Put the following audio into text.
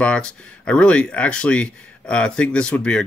Box. I really actually think this would be a